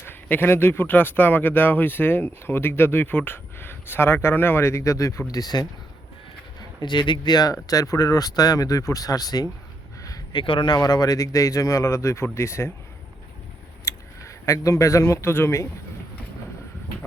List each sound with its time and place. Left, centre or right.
0.0 s speech: left
5.3 s speech: left
6.6 s speech: left
7.5 s speech: left
10.3 s speech: left
13.8 s speech: left